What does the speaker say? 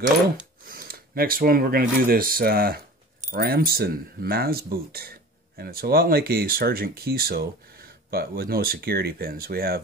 Go. Next one, we're going to do this Ramson Mazboot. And it's a lot like a Sergeant Kiso, but with no security pins. We have